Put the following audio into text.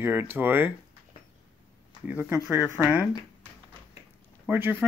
Here, toy. You looking for your friend? Where'd your friend?